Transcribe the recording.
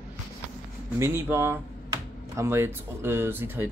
Minibar haben wir jetzt, sieht halt